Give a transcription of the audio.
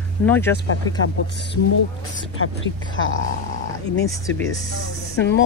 Not just paprika, but smoked paprika. It needs to be smoked.